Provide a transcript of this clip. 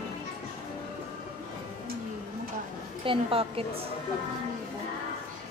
10 packets.